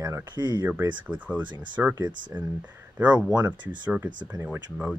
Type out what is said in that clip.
PianoKey, you're basically closing circuits, and there are one of two circuits depending on which mode